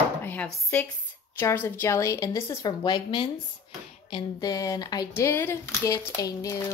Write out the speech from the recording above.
I have 6 jars of jelly, and this is from Wegmans. And then I did get a new